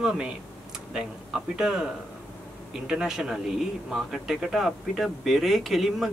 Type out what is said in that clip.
මේ දැන් අපිට ඉන්ටර්නැෂනලි මාකට් එකට අපිට බෙරේ කෙලින්ම.